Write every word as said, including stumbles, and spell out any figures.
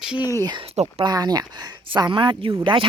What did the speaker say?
ที่ตกปลาเนี่ยสามารถอยู่ได้